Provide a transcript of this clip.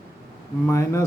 Minus.